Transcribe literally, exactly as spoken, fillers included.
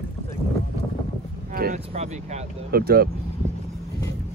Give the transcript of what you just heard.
Okay. Uh, it's probably a cat though. Hooked up.